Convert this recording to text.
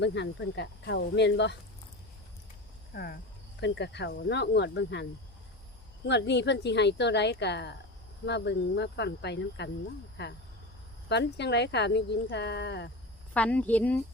เบิ่งหันเพิ่นกะเข้าแม่นบ่ ค่ะ เพิ่นกะเข้าเนาะงวดเบิ่งหัน งวดนี้เพิ่นสิให้ตัวใดกะมาเบิ่งมาฟังไปนำกันเนาะค่ะ ฝันจังไรค่ะแม่หญิงค่ะ ฝันเห็น